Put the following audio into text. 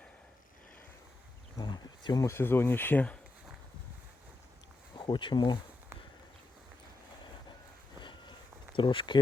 В цьому сезоні ще хочемо трошки.